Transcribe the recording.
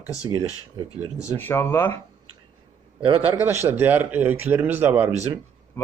Arkası gelir öykülerinizin. İnşallah. Evet arkadaşlar, diğer öykülerimiz de var bizim.